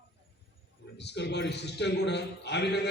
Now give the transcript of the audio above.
మన physical body system కూడా ఆ విధంగా.